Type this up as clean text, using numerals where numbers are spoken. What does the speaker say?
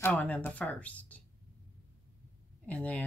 Oh, and then the 1st. And then